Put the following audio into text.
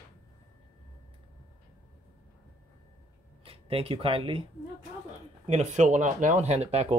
Thank you kindly. No problem. I'm going to fill one out now and hand it back over.